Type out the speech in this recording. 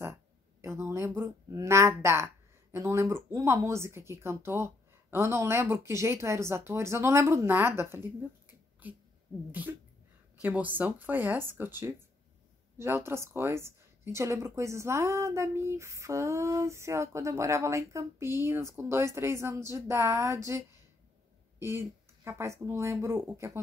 Eu não lembro nada. Eu não lembro uma música que cantou. Eu não lembro que jeito eram os atores. Eu não lembro nada. Falei, meu, que emoção que foi essa que eu tive? Já outras coisas. Gente, eu lembro coisas lá da minha infância, quando eu morava lá em Campinas, com 2, 3 anos de idade. E capaz que eu não lembro o que aconteceu.